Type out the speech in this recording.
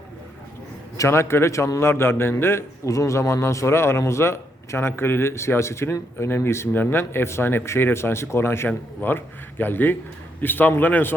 Çanakkale Çanlılar Derneği'nde uzun zamandan sonra aramıza Çanakkale'li siyasetinin önemli isimlerinden efsane, şehir efsanesi Korhan Şen var, geldi. İstanbul'dan en son